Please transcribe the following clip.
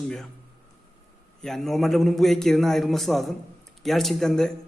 Yani normalde bunun bu ek yerine ayrılması lazım. Gerçekten de.